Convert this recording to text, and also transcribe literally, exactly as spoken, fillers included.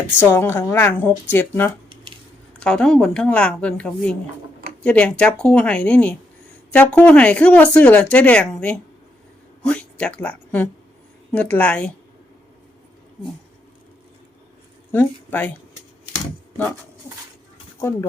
สองข้างล่างหกเจ็ดเนาะ เขาทั้งบนทั้งล่างต้นเขาวิ่ง เจ๊แดงจับคู่ให้นี่นี่ จับคู่ให้คือบ่ซื้อละเจ๊แดงนี่ เฮ้ยจักละหึ เงืดไหลาย อืม เฮ้ยไป เนาะ ก้น